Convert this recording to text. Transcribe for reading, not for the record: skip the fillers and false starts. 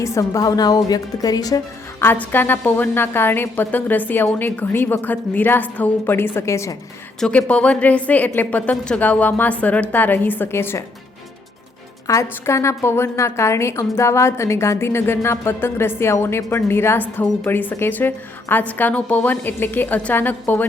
સંભાવનાઓ વ્યક્ત કરી છે. આંચકાના પવનના કારણે પતંગ રસિયાઓને ઘણી વખત નિરાશ થવું પડી શકે છે. જોકે પવન રહેશે એટલે પતંગ ચગાવવામાં સરળતા રહી શકે છે. આંચકાના પવનના કારણે અમદાવાદ અને ગાંધીનગરના પતંગ રસિયાઓને પણ નિરાશ થવું પડી શકે છે. આંચકાનો પવન એટલે કે અચાનક પવન.